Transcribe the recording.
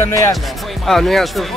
Nu e al meu. A, nu e al tău.